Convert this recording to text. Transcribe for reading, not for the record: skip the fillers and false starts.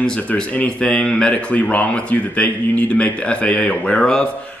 If there's anything medically wrong with you that you need to make the FAA aware of.